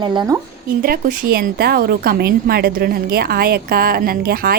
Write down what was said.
ಎಲ್ಲನೂ. ಇಂದಿರಾ ಖುಷಿ ಅಂತ ಅವರು ಕಮೆಂಟ್ ಮಾಡಿದ್ರು ನನಗೆ, ಹಾಯ್ ಅಕ್ಕ, ನನಗೆ ಹಾಯ್.